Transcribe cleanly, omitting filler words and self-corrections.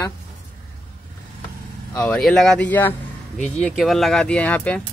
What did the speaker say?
और ये लगा दीजिए, VGA cable लगा दिया यहाँ पे।